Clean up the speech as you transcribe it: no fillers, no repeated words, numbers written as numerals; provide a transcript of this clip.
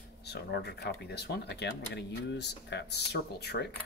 So in order to copy this one, again, we're going to use that circle trick.